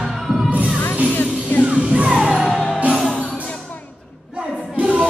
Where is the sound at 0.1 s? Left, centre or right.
Centre.